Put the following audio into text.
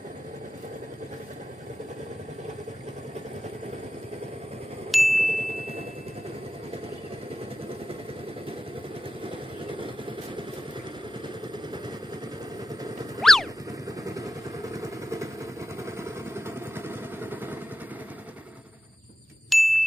(no speech)